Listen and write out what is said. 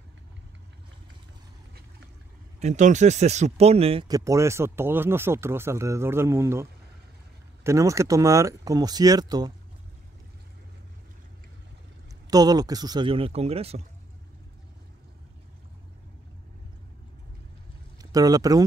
Entonces se supone que por eso todos nosotros alrededor del mundo tenemos que tomar como cierto todo lo que sucedió en el Congreso. Pero la pregunta